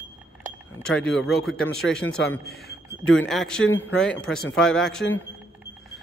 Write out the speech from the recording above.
I'm trying to do a real quick demonstration. So I'm doing action, right? I'm pressing 5 action.